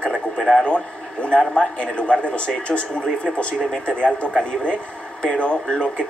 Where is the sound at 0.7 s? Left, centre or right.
Left.